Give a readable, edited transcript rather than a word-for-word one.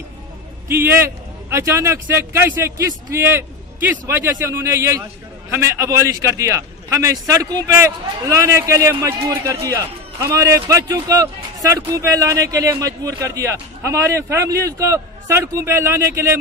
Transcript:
कि ये अचानक से कैसे, किस लिए, किस वजह से उन्होंने ये हमें अबॉलिश कर दिया, हमें सड़कों पे लाने के लिए मजबूर कर दिया, हमारे बच्चों को सड़कों पे लाने के लिए मजबूर कर दिया, हमारे फैमिलीज को सड़कों पे लाने के लिए।